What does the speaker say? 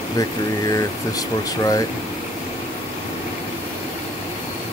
Victory here, if this works right.